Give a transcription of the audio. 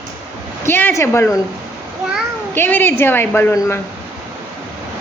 ક્યાં છે બલૂન? કેવી રીતે જવાય બલૂનમાં?